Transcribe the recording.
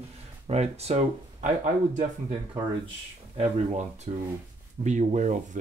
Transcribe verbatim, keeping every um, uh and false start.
Right? So I, I would definitely encourage everyone to be aware of